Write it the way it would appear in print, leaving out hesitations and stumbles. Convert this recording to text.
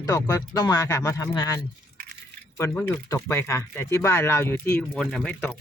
ตกก็ต้องมาค่ะ มาทำงาน ฝนเพิ่งหยุดตกไปค่ะ แต่ที่บ้านเราอยู่ที่อุบลน่ะไม่ตก